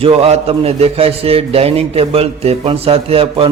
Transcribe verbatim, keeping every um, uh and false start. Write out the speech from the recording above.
જો આ તમને દેખાય છે ડાઇનિંગ ટેબલ, તે પણ સાથે આપવાનું.